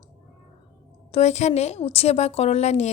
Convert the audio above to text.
তো এখানে উচ্ছে বা করলা নিয়ে।